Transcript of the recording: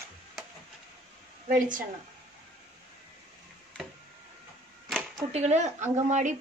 വെളിച്ചെണ്ണ. കുട്ടികൾ അംഗൻവാടി.